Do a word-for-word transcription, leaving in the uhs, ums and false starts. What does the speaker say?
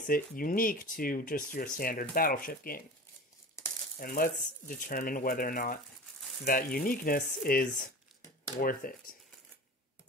It unique to just your standard Battleship game. And let's determine whether or not that uniqueness is worth it.